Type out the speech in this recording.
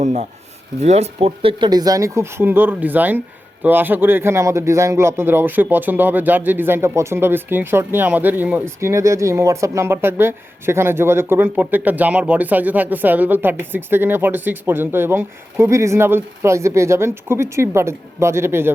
না। ভিউয়ার্স, প্রত্যেকটা ডিজাইনই খুব সুন্দর ডিজাইন। তো আশা করি এখানে আমাদের ডিজাইনগুলো আপনাদের অবশ্যই পছন্দ হবে। যার যে ডিজাইনটা পছন্দ হবে, স্ক্রিনশট নিয়ে আমাদের ইমো স্ক্রিনে দেওয়া যে imo WhatsApp number থাকবে, সেখানে যোগাযোগ করবেন। প্রত্যেকটা জামার বডি সাইজে থাকতেছে অ্যাভেলেবেল 36 থেকে নিয়ে 46 পর্যন্ত এবং খুবই রিজনেবল প্রাইসে পেয়ে যাবেন, খুবই চিপ বাজেটে পেয়ে যাবেন।